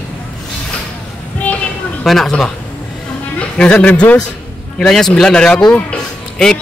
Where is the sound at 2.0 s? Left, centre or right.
Centre.